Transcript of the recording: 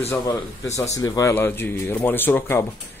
Precisasse levar ela de. Ela mora em Sorocaba.